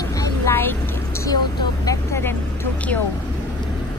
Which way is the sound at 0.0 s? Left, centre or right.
Centre.